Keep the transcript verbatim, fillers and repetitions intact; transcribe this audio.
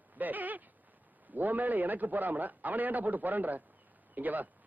டேய், உன் மேல எனக்கு போறாமனா அவனை ஏன்டா போட்டு போறேன்ற? இங்க வா.